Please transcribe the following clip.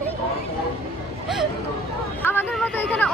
আমাদের মতো এখানে।